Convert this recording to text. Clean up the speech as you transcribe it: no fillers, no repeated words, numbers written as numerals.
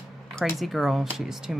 Crazy girl. She is too